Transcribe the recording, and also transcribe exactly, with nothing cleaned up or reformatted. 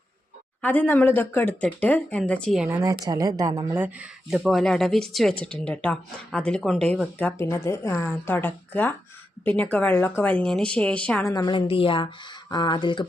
ആദ്യം നമ്മളിതൊക്കെ എടുത്തിട്ട് എന്താ ചെയ്യണമെന്ന് വെച്ചാൽ, ഇതാ നമ്മൾ ഇതുപോലെ അവിടെ വിരിച്ച് വെച്ചിട്ടുണ്ട് കേട്ടോ. അതിൽ കൊണ്ടുപോയി വെക്കുക. പിന്നെ അത് തുടക്കുക. പിന്നൊക്കെ വെള്ളമൊക്കെ വലിഞ്ഞതിന് ശേഷമാണ് നമ്മൾ എന്ത് ചെയ്യുക, അതിലേക്ക്.